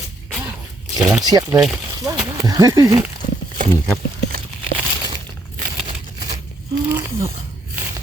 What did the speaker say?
กำลังเสียกเลย นี่ครับ